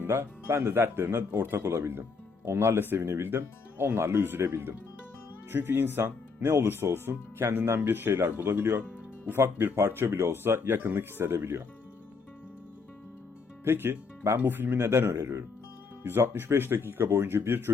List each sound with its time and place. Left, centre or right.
0.1 s speech: right
2.8 s speech: right
13.7 s speech: right
16.0 s speech: right